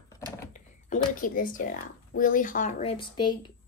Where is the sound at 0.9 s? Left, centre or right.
Left.